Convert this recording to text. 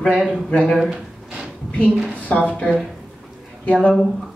Red, redder, pink, softer, yellow,